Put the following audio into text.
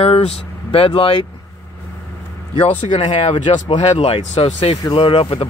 Mirrors, bed light. You're also going to have adjustable headlights. So say if you're loaded up with a